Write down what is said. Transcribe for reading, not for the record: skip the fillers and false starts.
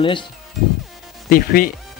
Nulis TV.